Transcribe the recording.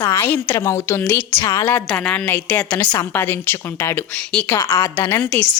సాయంత్రం అవుతుంది. చాలా ధనాన్ని అయితే అతను సంపాదించుకుంటాడు. ఇక ఆ ధనం